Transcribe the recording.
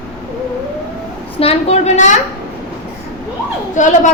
স্নান করবে না? চলো।